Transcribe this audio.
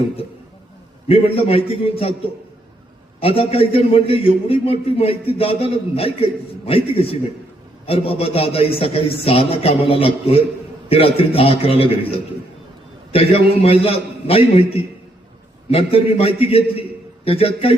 नव्हतं. मी म्हणलं माहिती घेऊन सांगतो. आता काही जण म्हणले एवढी मोठी माहिती दादाला नाही, काही माहिती कशी नाही? अरे बाबा, दादाही सकाळी 6ला कामाला लागतोय, ते रात्री 10-11ला घरी जातोय, त्याच्यामुळे मला नाही माहिती. नंतर मी माहिती घेतली, त्याच्यात काही.